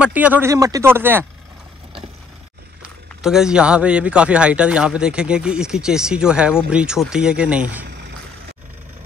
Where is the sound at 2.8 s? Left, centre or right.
Centre.